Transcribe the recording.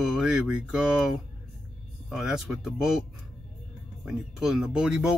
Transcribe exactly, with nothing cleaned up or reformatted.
Here we go. Oh, that's with the boat. When you're pulling the boaty boat.